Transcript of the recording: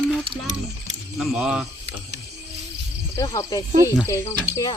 Noj mov. Twb haus pem xij ces zoo siab.